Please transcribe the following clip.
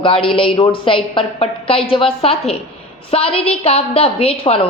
ગાડી લઈ road side પર પટકાઈ જવા સાથે શારીરિક આપદા વેઠવાનો.